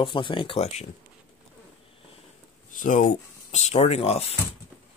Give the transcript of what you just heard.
Off my fan collection. So, starting off,